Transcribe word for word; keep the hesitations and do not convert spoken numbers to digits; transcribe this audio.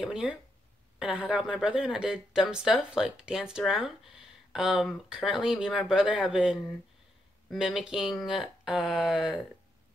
Came in here and I hung out with my brother and I did dumb stuff, like danced around. Um, currently, me and my brother have been mimicking uh,